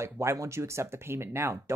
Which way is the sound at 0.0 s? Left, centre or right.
Right.